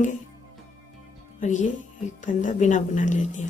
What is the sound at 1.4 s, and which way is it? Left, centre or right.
Speech, left.